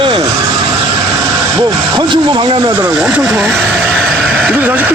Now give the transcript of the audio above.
뭐 건축 뭐 박람회 하더라고. 엄청 커. 이거 다시.